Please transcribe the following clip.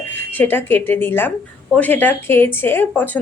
সেটা কেটে দিলাম। ও সেটা খেয়েছে, পছন্দ।